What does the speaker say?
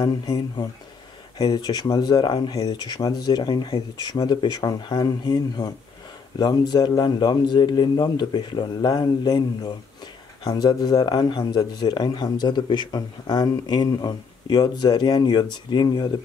هن هون. حید چشمه زر عین، حید چشمه زیر عین، حید چشمه پیش عون، هن هن هون. لام زر لن، لام زیر لین، لام دو پیش لون، لن لین لون. همزه دو زر ان، همزه دو زیر عین، همزه دو پیش اون، ان این اون. یا دو زرین، یا زیرین، یا دو.